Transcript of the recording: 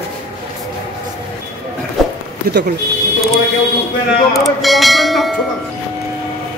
জুতো খুলে। কেউ ঢুকবে না। কেউ আসবেন না।